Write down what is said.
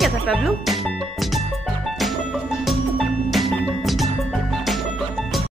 क्या था पेब्लो?